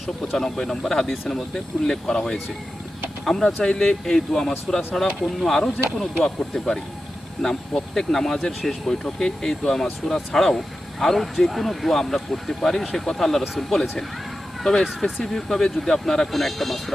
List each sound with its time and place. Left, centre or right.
0.3 s speech: centre
5.2 s speech: centre